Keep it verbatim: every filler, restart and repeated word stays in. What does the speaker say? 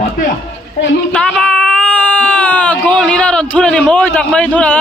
Taba goal ni na ron thuna ni moi tak mai thuna.